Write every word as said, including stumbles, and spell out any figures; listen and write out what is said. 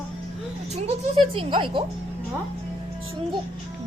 중국 소세지인가 이거? 뭐? 중국.